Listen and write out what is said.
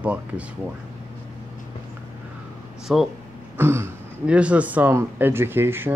Buck is for. So this is some education.